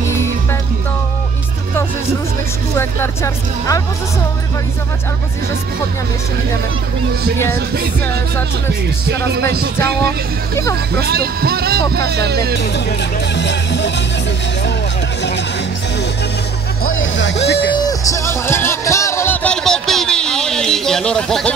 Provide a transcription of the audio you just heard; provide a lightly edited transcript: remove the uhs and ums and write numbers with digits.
Będą instruktorzy z różnych szkółek narciarskich albo ze sobą rywalizować, albo zjeżdżać z pochodniami, jeszcze nie wiemy. Więc zobaczymy, co się zaraz będzie działo i wam po prostu pokażemy. C'è anche la Carola bei bambini! E allora può.